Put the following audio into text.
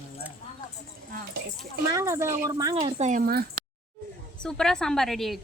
மாங்காய் ஒரு மாங்காய் எடுத்தாயம்மா. சூப்பராக சாம்பார் ரெடி ஆயிடுச்சு.